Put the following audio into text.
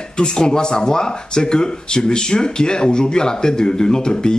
Tout ce qu'on doit savoir, c'est que ce monsieur qui est aujourd'hui à la tête de notre pays,